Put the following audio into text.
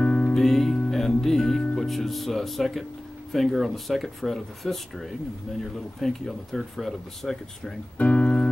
B, and D, which is second finger on the second fret of the fifth string, and then your little pinky on the third fret of the second string.